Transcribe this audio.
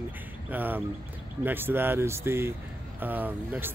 Next to that is the next.